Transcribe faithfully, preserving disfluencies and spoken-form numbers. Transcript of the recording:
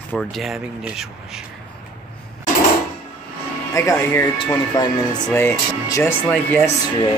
For dabbing dishwasher. I got here twenty-five minutes late, just like yesterday.